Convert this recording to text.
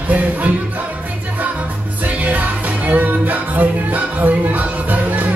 Oh, oh, oh.